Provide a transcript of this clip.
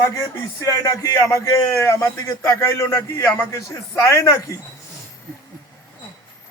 আমাকে বিশ্রায় নাকি, আমাকে আমার দিকে তাকাইলো নাকি, আমাকে সে চায় নাকি?